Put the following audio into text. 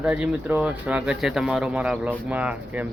માતાજી મિત્રો, સ્વાગત છે તમારો મારા બ્લોગમાં. કેમ?